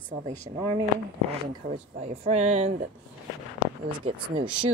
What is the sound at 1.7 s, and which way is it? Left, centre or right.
Speech, right.